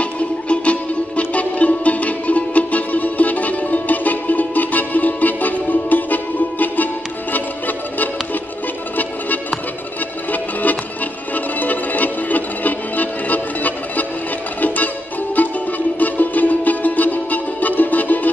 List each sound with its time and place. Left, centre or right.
0.0 s music: left
10.3 s music: left
15.4 s music: left